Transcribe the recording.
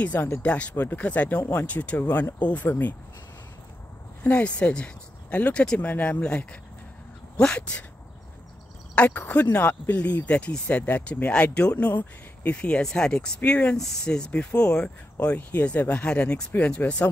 On the dashboard because I don't want you to run over me. And I said, I looked at him and I'm like, what? I could not believe that he said that to me. I don't know if he has had experiences before or he has ever had an experience where someone